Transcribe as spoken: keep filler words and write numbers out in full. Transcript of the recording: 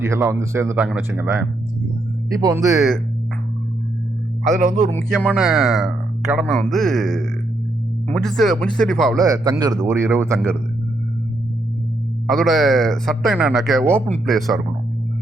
எல்லாம் வந்து சேர்ந்துட்டாங்கன்னு வச்சுங்களேன். இப்போ வந்து அதில் வந்து ஒரு முக்கியமான கடமை வந்து முஜித்த முஜ்தலிஃபாவில் தங்குறது, ஒரு இரவு தங்குறது. அதோட சட்டம் என்னன்னாக்க ஓப்பன் பிளேஸாக இருக்கணும்.